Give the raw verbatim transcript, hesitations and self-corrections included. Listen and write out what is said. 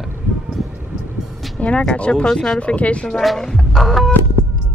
And I got your oh, post notifications on.